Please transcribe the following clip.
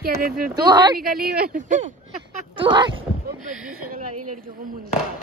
तू हट। निकली। तू हट। वो बद्दी शक्ल वाली लड़कियों को मुंह।